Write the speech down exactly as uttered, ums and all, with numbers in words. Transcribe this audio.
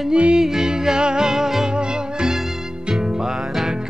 Para.